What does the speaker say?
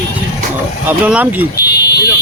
আপনার নাম কি?